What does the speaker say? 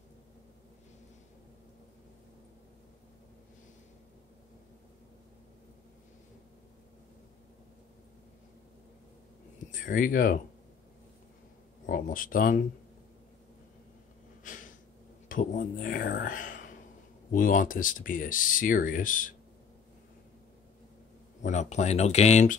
There you go. We're almost done. Put one there. We want this to be a serious. We're not playing no games.